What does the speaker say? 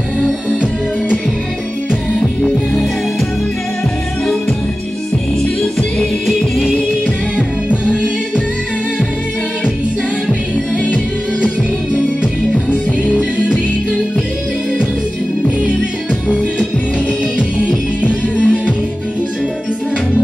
Had about enough. It's not hard to see that boy is mine. Sorry that you seem to be confused. He belongs to me. Can't be sure this love.